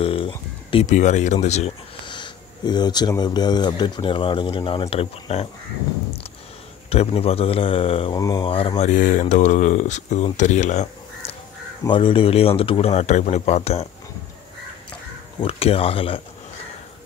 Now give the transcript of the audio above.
DP வேறு இருந்துச்சு. இதை வச்சு நம்ம எப்படியாவது அப்டேட் பண்ணிடலாம் அப்படின்னு சொல்லி நானும் ட்ரை பண்ணேன். ட்ரை பண்ணி பார்த்ததில் ஒன்றும் ஆற மாதிரியே எந்த ஒரு இதுவும் தெரியலை. மறுபடியும் வெளியே வந்துட்டு கூட நான் ட்ரை பண்ணி பார்த்தேன், ஒர்க்கே ஆகலை.